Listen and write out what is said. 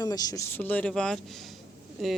Çamaşır suları var.